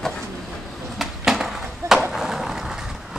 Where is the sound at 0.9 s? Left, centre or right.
Centre.